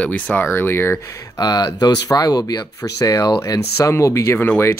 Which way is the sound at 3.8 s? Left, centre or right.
Left.